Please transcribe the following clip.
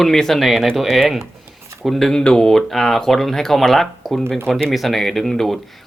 คุณมีเสน่ห์ในตัวเอง คุณดึงดูดคนให้เข้ามารัก คุณเป็นคนที่มีเสน่ห์ดึงดูด